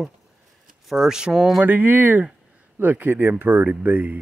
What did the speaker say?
First swarm of the year. Look at them pretty bees.